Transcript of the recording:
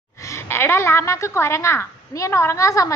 എടാ ലാമാക്ക് കൊരങ്ങാ, നീ എന്നെ ഉറങ്ങാൻ.